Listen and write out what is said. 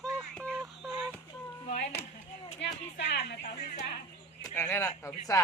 บอยนะ ย่างพิซซ่านะ เตาพิซซ่า นั่นน่ะ เตาพิซซ่า